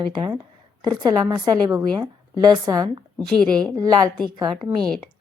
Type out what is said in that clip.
वितळेल. तर चला मसाले बघूया. लसण, जिरे, लाल तिखट, मीठ.